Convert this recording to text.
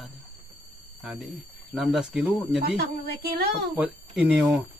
Jadi 16 kilo jadi potong 2 kilo. Ini oh.